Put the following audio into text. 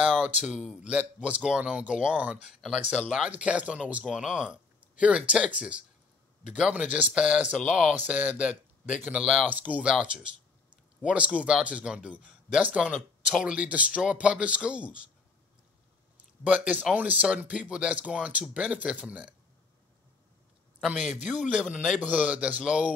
To let what's going on go on. And like I said, a lot of the cats don't know what's going on. Here in Texas, the governor just passed a law saying that they can allow school vouchers. What are school vouchers going to do? That's going to totally destroy public schools. But it's only certain people that's going to benefit from that. I mean, if you live in a neighborhood that's low